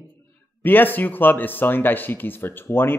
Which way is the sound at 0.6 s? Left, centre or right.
Left.